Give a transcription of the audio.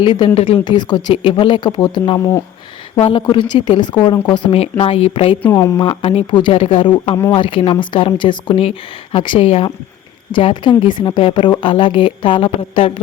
తల్లిదండ్రులను తీసుకొచ్చి ఇవ్వలేకపోతున్నాము. వాళ్ళ గురించి తెలుసుకోవడం కోసమే నా ఈ ప్రయత్నం అమ్మ అని పూజారి గారు అమ్మవారికి నమస్కారం చేసుకుని అక్షయ జాతకం గీసిన పేపరు అలాగే తాళపత్ర.